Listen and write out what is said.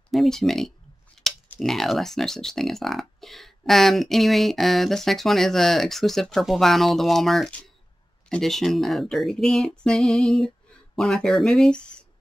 Maybe too many. No, that's no such thing as that. Anyway, this next one is a exclusive purple vinyl, the Walmart edition of Dirty Dancing. One of my favorite movies.